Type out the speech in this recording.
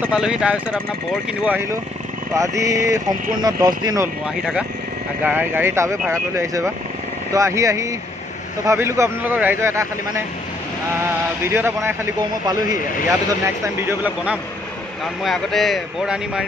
পালোহি, তাৰপিছত আপোনাৰ বৰ কিনিব আহিলোঁ। তো আজি সম্পূৰ্ণ 10 দিন হ'ল মোৰ আহি থকা। গাড়ী টাবে ভাড়া কৰি লৈ আহিছোঁ এবাৰ। তো আহি আহি তো ভাবিলোঁ আপোনালোকৰ ৰাইজৰ এটা খালি মানে ভিডিঅ' এটা বনাই খালি কওঁ মই পালোহি। ইয়াৰ পিছত নেক্সট টাইম ভিডিঅ'বিলাক বনাম, কাৰণ মই আগতে বৰ আনি মাৰি।